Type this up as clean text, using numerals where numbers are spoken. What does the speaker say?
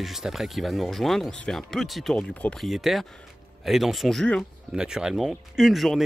Juste après qui va nous rejoindre, on se fait un petit tour du propriétaire. Elle est dans son jus, hein, naturellement. Une journée.